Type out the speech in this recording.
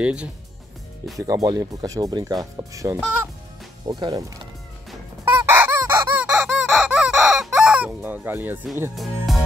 Rede e fica uma bolinha pro cachorro brincar, fica puxando. Ô caramba. Tem uma galinhazinha.